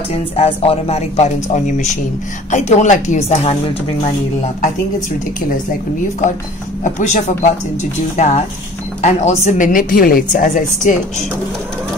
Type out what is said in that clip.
Buttons as automatic buttons on your machine. I don't like to use the handwheel to bring my needle up. I think it's ridiculous. Like when you've got a push of a button to do that and also manipulate. So as I stitch,